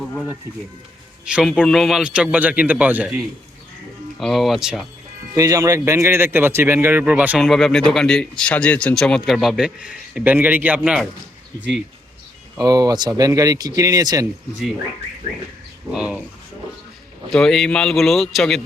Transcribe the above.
বাজার থেকে। সম্পূর্ণ মাল চকবাজার কিনতে পাওয়া যায়? জি। ও আচ্ছা, তো এই যে আমরা এক ভ্যান গাড়ি দেখতে পাচ্ছি, ভ্যান গাড়ির উপর বাসমানভাবে আপনি দোকানটি সাজিয়েছেন চমৎকারভাবে। ভ্যান গাড়ি কি আপনার? জি। ও আচ্ছা, ভ্যান গাড়ি কি কিনে নিয়েছেন? জি। ও, তো এই মালগুলো চকে।